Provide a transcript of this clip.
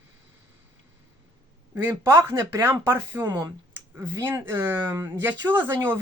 Він пахне прям парфюмом. Я чула за нього.